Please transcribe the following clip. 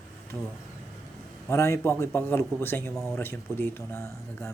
Ito. Marami po ako ipakakaloob ko po sa inyo mga orasyon po dito na gagamit.